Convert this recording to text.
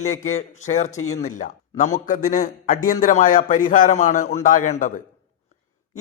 Share ചെയ്യുന്നില്ല. നമുക്കതിന് അടിയന്തരമായ പരിഹാരമാണ് ഉണ്ടാകേണ്ടത്.